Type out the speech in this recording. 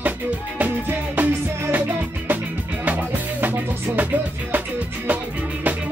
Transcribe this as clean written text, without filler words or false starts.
Tu viens du Saint-Levant. Travailler, pas ton de fierté, tu as.